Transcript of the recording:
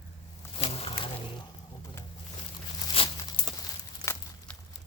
แข้งขาได้อยู่โอ้บ่ได้